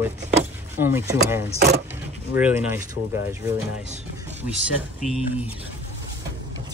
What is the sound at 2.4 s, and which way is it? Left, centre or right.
Speech, centre.